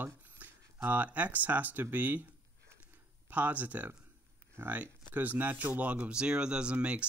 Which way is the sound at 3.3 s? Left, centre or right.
Right.